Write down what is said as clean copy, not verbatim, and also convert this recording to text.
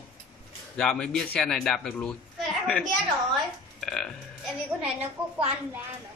Giờ mới biết xe này đạp được lùi. Tôi đã không biết rồi. Tại vì con này nó có quan ra mà.